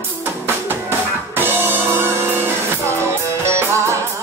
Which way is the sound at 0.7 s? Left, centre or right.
Right.